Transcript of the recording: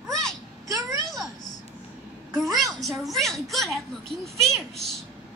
Right, gorillas. Gorillas are really good at looking fierce.